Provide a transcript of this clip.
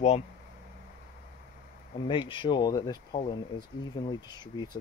One, and make sure that this pollen is evenly distributed.